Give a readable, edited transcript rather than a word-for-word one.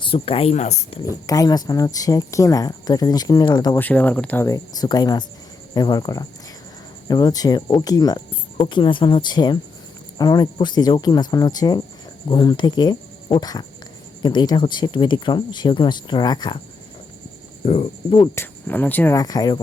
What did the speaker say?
সুকাই মাছ, তাহলে কাই মাছ মানে হচ্ছে কেনা। তো একটা জিনিস কিনে গেলে তো অবশ্যই ব্যবহার করতে হবে, সুকাই মাছ ব্যবহার করা। এরপর হচ্ছে ওকি মাছ। ওকি মাছ মানে হচ্ছে, আমরা অনেক পড়ছি যে ওকি মাছ মানে হচ্ছে ঘুম থেকে ওঠা, কিন্তু এটা হচ্ছে একটু ব্যতিক্রম, সে ওকি মাছ রাখা। বুট মানে হচ্ছে রাখা, এরকম।